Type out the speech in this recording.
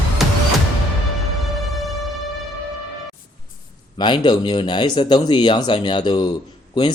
မိုင်းတုံမြို့၌ 73စီရောင်းဆိုင်များသို့ ကွင်း